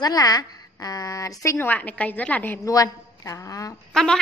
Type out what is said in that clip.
Rất là xinh rồi ạ, cây rất là đẹp luôn. Đó. Combo.